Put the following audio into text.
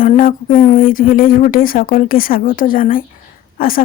Jharna cooking with village ফুডে সকলকে স্বাগত জানাই। আশা